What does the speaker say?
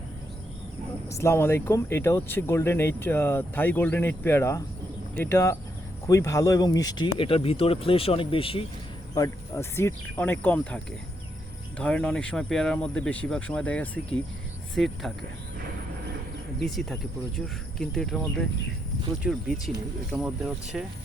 আসসালামু আলাইকুম। এটা হচ্ছে golden eight, Thai golden eight পেয়ারা। এটা খুবই ভালো এবং মিষ্টি। এটার ভিতরে ফ্লেশ অনেক বেশি, বাট সিড অনেক কম থাকে। ধরেন অনেক সময় পেয়ারার মধ্যে বেশিরভাগ সময় দেখা যাচ্ছে কি সিড থাকে, বিচি থাকে প্রচুর, কিন্তু এটার মধ্যে প্রচুর বিচি নেই। এটার মধ্যে হচ্ছে।